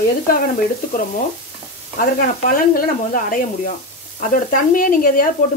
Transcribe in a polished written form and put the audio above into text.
எதுக்காக நம்ம எடுத்துக்கிறோமோ அதற்கான பலன்களை நம்ம வந்து அடைய முடியும். அதோட தன்மையை நீங்கள் எதையாவது போட்டு.